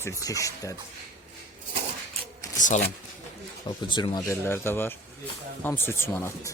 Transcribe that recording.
Cür çeşiddədir. Salam. Bax, bu cür modellər də var. Hamısı 3 manatdır.